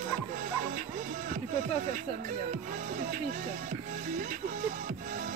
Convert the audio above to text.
Tu peux pas faire ça, Mia. Tu triches.